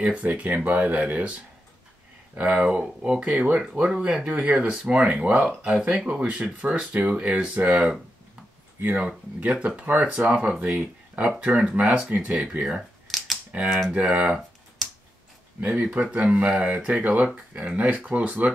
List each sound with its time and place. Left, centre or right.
0.0 s speech: right
13.1 s computer keyboard: centre
13.5 s speech: right
15.6 s speech: right